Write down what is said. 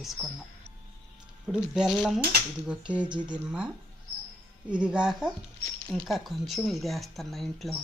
తీసుకుందాం. ఇప్పుడు బెల్లము ఇదిగో కేజీ దిమ్మ, ఇది కాక ఇంకా కొంచెం ఇది వేస్తున్నా ఇంట్లో.